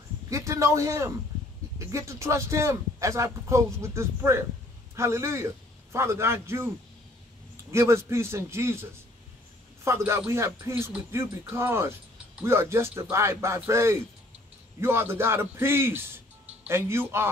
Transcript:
Get to know him. Get to trust him as I close with this prayer. Hallelujah. Father God, you give us peace in Jesus. Father God, we have peace with you because we are justified by faith. You are the God of peace, and you are